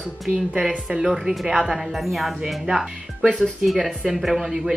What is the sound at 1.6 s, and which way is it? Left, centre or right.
A woman's voice, centre.